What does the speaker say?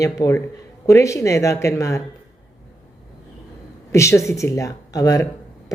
പറഞ്ഞപ്പോൾ ഖുറൈശി നേതാക്കന്മാർ വിശ്വസിച്ചില്ല. അവർ